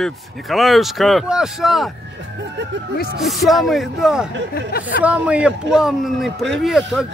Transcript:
Николаюшка. Паша! Самый, да, самый пламенный привет от